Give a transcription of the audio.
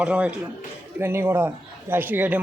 Water వైట్లు ఇవన్నీ కూడా plastic item.